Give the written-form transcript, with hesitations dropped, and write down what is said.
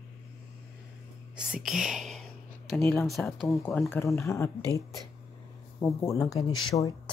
Sige. Kanilang sa atong kuan karon ha, update. Mubo lang kani, short.